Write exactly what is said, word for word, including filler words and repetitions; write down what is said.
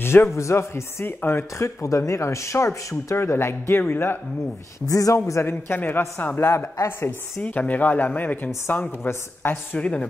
Je vous offre ici un truc pour devenir un sharpshooter de la Guerrilla Movie. Disons que vous avez une caméra semblable à celle-ci, caméra à la main avec une sangle pour vous assurer de ne